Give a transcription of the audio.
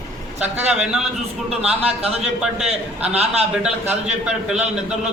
చక్కగా వెన్నెలను చూసుకుంటూ నాన్న కథ చెప్పంటే ఆ నాన్న ఆ బిడ్డలు కథ చెప్పాడు. పిల్లలు నిద్రలో.